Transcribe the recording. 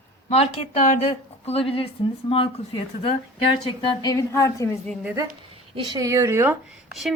Marketlerde bulabilirsiniz. Makul fiyatı da gerçekten evin her temizliğinde de işe yarıyor. Şimdi